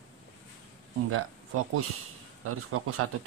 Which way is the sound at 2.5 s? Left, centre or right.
Right.